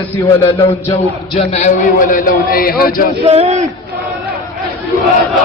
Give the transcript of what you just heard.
ولا لون جمعوي ولا لون اي حاجة.